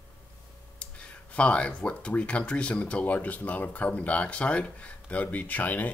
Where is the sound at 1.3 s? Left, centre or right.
Centre.